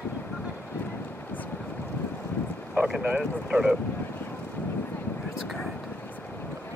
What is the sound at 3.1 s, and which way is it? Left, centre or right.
Speech, centre.